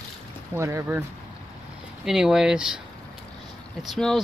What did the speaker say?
Whatever. Anyways, it smells.